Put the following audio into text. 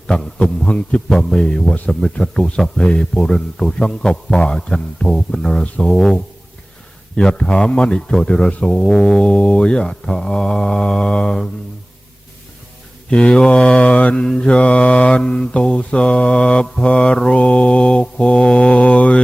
ตัง ตุมหัง ขิปปะเมวะ สะมิชฌะตุ สัพเพ ปูเรนตุ สังกัปปา จันโท ปัณณะระโส ยะถา มะณิ โชติระโส ยะถา วิวัชชันตุ สัพพะโรโค ว